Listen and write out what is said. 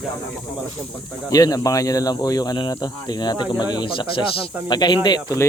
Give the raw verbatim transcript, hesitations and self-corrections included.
Yun, abangan nyo na lang po yung ano na to. Tingnan natin kung magiging success. Pagka hindi, tuloy.